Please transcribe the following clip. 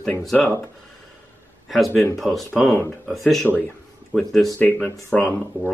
Things up has been postponed officially with this statement from